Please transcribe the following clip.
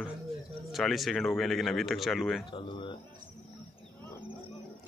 40 second हो गए, लेकिन अभी तक चालू है। चालू है।